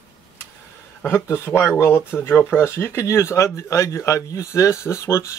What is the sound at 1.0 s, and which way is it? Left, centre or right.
Speech, left.